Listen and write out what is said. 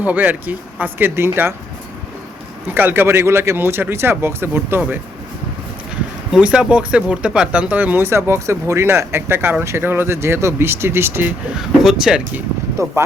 হবে আর কি আজকের দিনটা। কালকে আবার এগুলাকে মুছা টুইছা বক্সে ভরতে হবে। মুইসা বক্সে ভরতে পারতাম, তবে মুইসা বক্সে ভরি না একটা কারণ, সেটা হলো যে যেহেতু বৃষ্টি টিষ্টি হচ্ছে আর কি, তো।